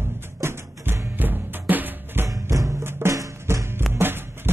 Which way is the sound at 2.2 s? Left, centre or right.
Right.